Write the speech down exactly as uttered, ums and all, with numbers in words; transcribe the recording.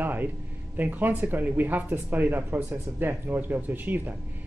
Died, then consequently we have to study that process of death in order to be able to achieve that.